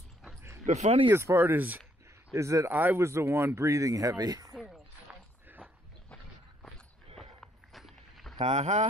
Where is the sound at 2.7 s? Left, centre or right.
Right.